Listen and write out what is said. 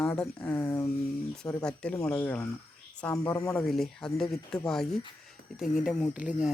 വറ്റൽ മുളകുകളാണ്. സാമ്പാർ മുളകില്ലേ, അതിന്റെ വിത്ത് പാകി ഈ തെങ്ങിന്റെ മൂട്ടിൽ ഞാൻ.